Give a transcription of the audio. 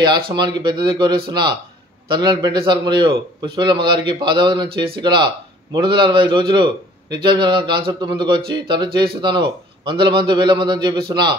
ఆశ్రమానికి పెద్దది కోరిస్తున్న తండ్రులను పెంటేసార్ మరియు పుష్పలమ్మ గారికి పాదవందనం చేసి ఇక్కడ 360 రోజులు నిత్యం జరగని కాన్సెప్ట్ ముందుకు వచ్చి తను చేసి తను వందల మంది వేల మందిని చేపిస్తున్న.